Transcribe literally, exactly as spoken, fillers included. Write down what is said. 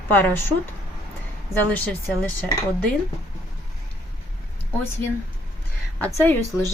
Парашут. Залишився лише один. Ось він. А цей ось лежить.